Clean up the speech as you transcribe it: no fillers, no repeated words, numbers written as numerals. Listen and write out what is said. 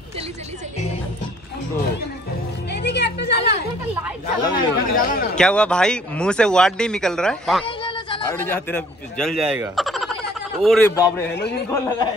चलिए चलिए चलिए। क्या हुआ भाई, मुंह से वार्ड नहीं निकल रहा है? हट जा, तेरा जल जाएगा। अरे बाप रे, हेलोजन कौन लगा है?